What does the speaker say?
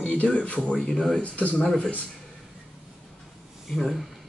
You do it for, you know. It doesn't matter if it's, you know,